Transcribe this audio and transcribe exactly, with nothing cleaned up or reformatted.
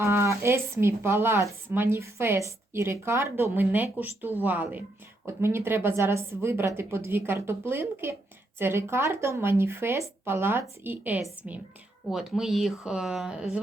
А Есмі, Палац, Маніфест і Рикардо ми не куштували. От мені треба зараз вибрати по дві картоплинки. Це Рикардо, Маніфест, Палац і Есмі. От, ми їх з